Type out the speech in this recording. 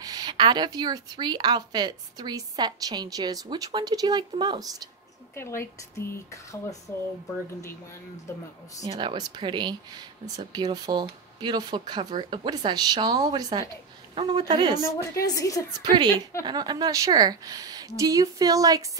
Out of your 3 outfits, 3 set changes, which one did you like the most? I think I liked the colorful burgundy one the most. Yeah, that was pretty. It's a beautiful, beautiful cover. What is that, shawl? What is that? I don't know what that is. I don't know what it is either. It's pretty. I'm not sure. Do you feel like